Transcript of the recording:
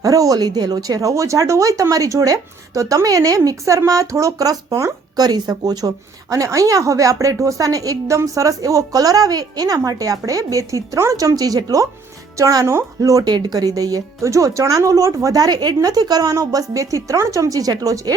રવો લીધેલો છે. રવો જાડો હોય તમારી જોડે તો તમે એને મિક્સરમાં થોડો ક્રશ પણ કરી શકો છો. અને અહીંયા હવે આપણે ઢોસાને એકદમ સરસ એવો કલર આવે એના માટે આપણે 2થી 3 ચમચી જેટલો ચણાનો લોટ એડ કરી દઈએ. તો જો, ચણાનો લોટ વધારે એડ નથી કરવાનો, બસ 2થી 3 ચમચી જેટલો જ એડ.